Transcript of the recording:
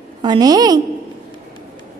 અને.